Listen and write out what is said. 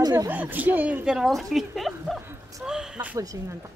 Ke yu der mo. Nak bol sing ngan tak.